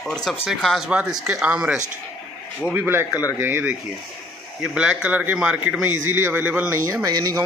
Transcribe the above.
और सबसे ख़ास बात, इसके आर्म रेस्ट वो भी ब्लैक कलर के हैं। ये देखिए, ये ब्लैक कलर के मार्केट में इजीली अवेलेबल नहीं है। मैं ये नहीं कहूँ।